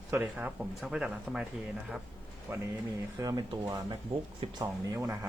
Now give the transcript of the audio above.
สวัสดีครับ ผมช่างไฟจากร้านสมายทีนะครับ วันนี้มีเครื่องเป็นตัว MacBook 12 นิ้วนะครับ